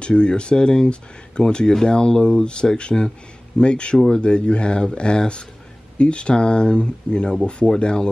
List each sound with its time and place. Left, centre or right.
0.0 s speech: left